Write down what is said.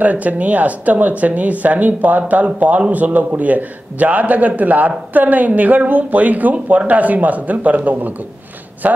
சனி, அஷ்டம சனி, சனி பார்த்தால் பால்னு சொல்லக்கூடிய ஜாதகத்தில் அத்தனை நிகழ்வும் பொய்க்கும் புரட்டாசி மாசத்தில் பிறந்தவங்களுக்கு. சார்.